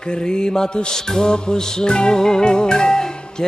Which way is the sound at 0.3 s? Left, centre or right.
Left.